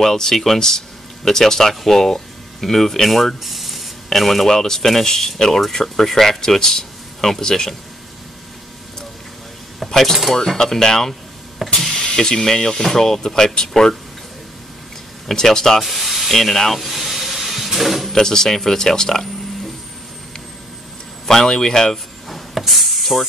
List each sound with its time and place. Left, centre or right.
0.0 s speech: centre
4.5 s speech: centre
9.8 s speech: centre
10.6 s speech: left
15.3 s speech: centre
15.8 s speech: centre
16.3 s speech: centre
16.8 s vehicle: centre
18.1 s speech: centre
21.3 s speech: centre
21.9 s a sound: centre
22.6 s spray: centre